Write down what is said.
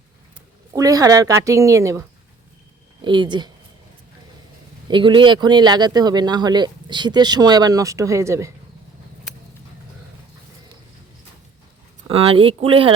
কুলেহারার cutting নিয়ে নেব। এই যে এগুলি এখনই লাগাতে হবে, না হলে শীতের সময় আবার নষ্ট হয়ে যাবে। আর এই কুলেহারা।